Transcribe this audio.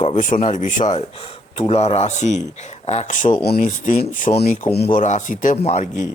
গবেষণার বিষয়। তুলা রাশি 119 দিন শনি কুম্ভ রাশিতে মার্গী।